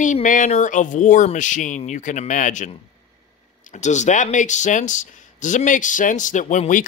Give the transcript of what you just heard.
Any manner of war machine you can imagine. Does that make sense? Does it make sense that when we